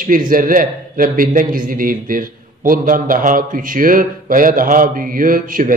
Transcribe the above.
Hiçbir zerre Rabbinden gizli değildir. Bundan daha küçüğü veya daha büyüğü şüphesiz.